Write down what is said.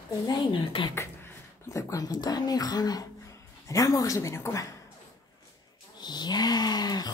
Lijnen, kijk. Want ik kwam vandaan ingangen. En daar mogen ze binnen. Kom maar. Ja.